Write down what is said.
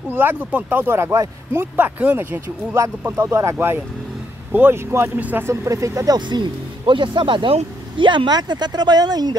O Lago do Pontal do Araguaia, muito bacana, gente, o Lago do Pontal do Araguaia. Hoje, com a administração do prefeito Adelcinho. Hoje é sabadão e a máquina está trabalhando ainda.